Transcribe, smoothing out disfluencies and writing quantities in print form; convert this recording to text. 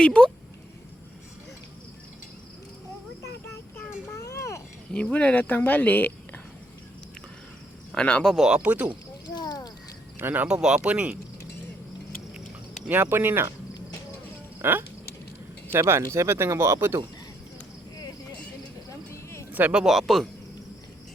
Ibu? Ibu dah datang balik. Ibu dah datang balik. Anak abah bawa apa tu? Ya. Anak abah bawa apa ni? Ni apa ni nak? Ha? Saibah, ni Saibah tengah bawa apa tu? Saibah bawa apa?